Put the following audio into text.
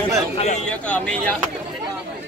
Ameyya.